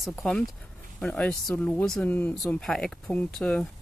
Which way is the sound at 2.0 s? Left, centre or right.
Left.